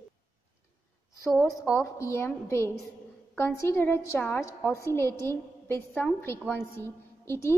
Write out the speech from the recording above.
Source of EM waves. Consider a charge oscillating with some frequency. It